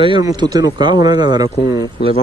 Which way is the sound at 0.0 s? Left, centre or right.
Centre.